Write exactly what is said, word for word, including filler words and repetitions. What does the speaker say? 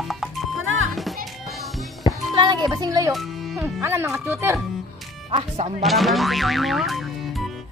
Mana? Wala lagi basing layo. Hmm, ana mga tutor. Ah, sambara man ko sa inyo.